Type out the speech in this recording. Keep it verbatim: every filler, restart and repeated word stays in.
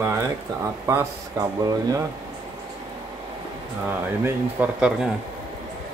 Naik ke atas kabelnya. Nah, ini inverternya.